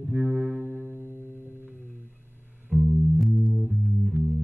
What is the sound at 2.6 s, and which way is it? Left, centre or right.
Music, right.